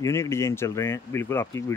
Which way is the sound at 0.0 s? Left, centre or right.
Centre.